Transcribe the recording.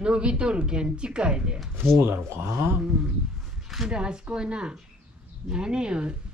伸びとるけん近いで。そうだろうか。うん。ほんであそこへな、何よ。